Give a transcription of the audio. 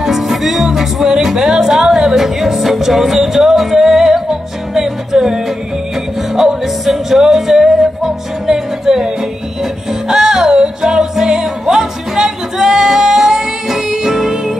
Feel those wedding bells I'll never hear. So Joseph, Joseph, won't you name the day? Oh, listen, Joseph, won't you name the day? Oh, Joseph, won't you name the day?